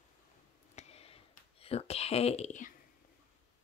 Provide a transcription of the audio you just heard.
Okay.